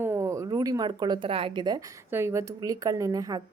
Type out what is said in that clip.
ರೂಢಿ ಮಾಡ್ಕೊಳ್ಳೋ ಥರ ಆಗಿದೆ. ಸೊ ಇವತ್ತು ಹುರುಳಿಕಾಳು ನೆನೆ ಹಾಕಿ.